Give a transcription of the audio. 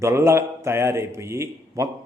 డొల్ల తయారైపోయి మొత్తం.